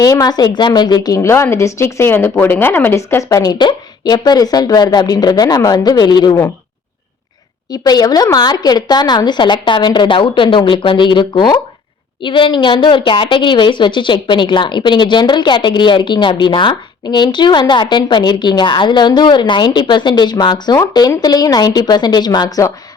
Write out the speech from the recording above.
மே மாதம் எக்ஸாம் எழுதிருக்கீங்களோ அந்த டிஸ்ட்ரிக்ஸே வந்து போடுங்க. நம்ம டிஸ்கஸ் பண்ணிவிட்டு எப்போ ரிசல்ட் வருது அப்படின்றத நம்ம வந்து வெளியிடுவோம். இப்போ எவ்வளோ மார்க் எடுத்தால் நான் வந்து செலக்ட் ஆவேன்ற டவுட் வந்து உங்களுக்கு வந்து இருக்கும். இதை நீங்கள் வந்து ஒரு கேட்டகரி வைஸ் வச்சு செக் பண்ணிக்கலாம். இப்போ நீங்கள் ஜென்ரல் கேட்டகரியாக இருக்கீங்க அப்படின்னா, நீங்கள் இன்டர்வியூ வந்து அட்டன் பண்ணியிருக்கீங்க, அதில் வந்து ஒரு 90% மார்க்ஸும், 10த்லேயும் 90% மார்க்ஸும்.